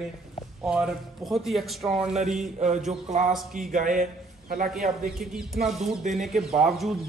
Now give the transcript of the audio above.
और बहुत ही एक्स्ट्राऑर्डिनरी जो क्लास की गाय है। हालांकि आप देखिए कि इतना दूध देने के बावजूद।